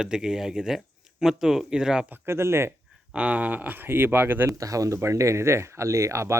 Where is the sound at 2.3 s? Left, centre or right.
Right.